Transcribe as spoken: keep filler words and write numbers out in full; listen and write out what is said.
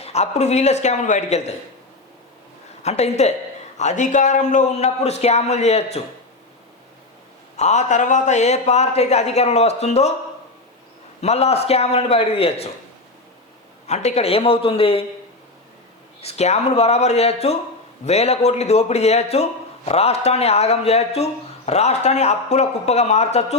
అప్పుడు వీళ్ళ స్కాములు బయటికి వెళ్తాయి. అంటే ఇంతే, అధికారంలో ఉన్నప్పుడు స్కాములు చేయొచ్చు, ఆ తర్వాత ఏ పార్టీ అయితే అధికారంలో వస్తుందో మళ్ళీ ఆ స్కాములను బయటకు తీయచ్చు. అంటే ఇక్కడ ఏమవుతుంది, స్కాములు బరాబర్ చేయొచ్చు, వేల కోట్లు దోపిడీ చేయొచ్చు, రాష్ట్రాన్ని ఆగం చేయొచ్చు, రాష్ట్రాన్ని అప్పుల కుప్పగా మార్చచ్చు.